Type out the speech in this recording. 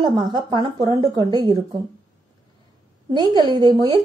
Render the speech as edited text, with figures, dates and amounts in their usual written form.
பணம் புரண்டு கொண்டே இருக்கும். நீங்கள் இதை முயற்சி.